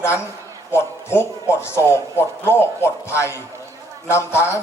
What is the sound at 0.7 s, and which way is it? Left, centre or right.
A man's voice, left.